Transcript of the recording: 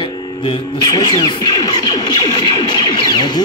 The switches don't do